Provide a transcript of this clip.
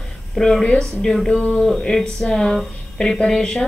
produce due to its preparation.